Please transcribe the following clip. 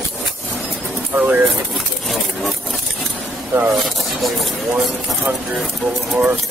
Earlier, 2100 Boulevard.